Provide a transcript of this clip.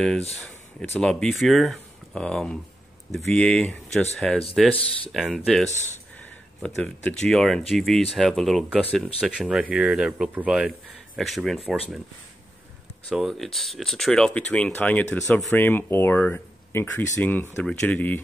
Is it's a lot beefier. The VA just has this and this, but the GR and GVs have a little gusset section right here that will provide extra reinforcement. So it's a trade-off between tying it to the subframe or increasing the rigidity.